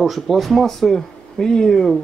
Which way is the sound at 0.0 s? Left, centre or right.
Centre.